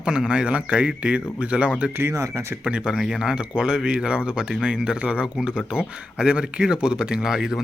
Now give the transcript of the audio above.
பண்ணுங்கன்னா இதெல்லாம் கைட்டி இதெல்லாம் வந்து க்ளீனாக இருக்கான்னு செக் பண்ணி பாருங்கள். ஏன்னா இந்த குளவி இதெல்லாம் வந்து பார்த்திங்கன்னா இந்த இடத்துல தான் கூண்டு கட்டும். அதே மாதிரி கீழே போகுது பார்த்தீங்களா, இது வந்து.